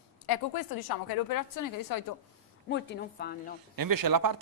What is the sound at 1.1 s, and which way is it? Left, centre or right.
Speech, left.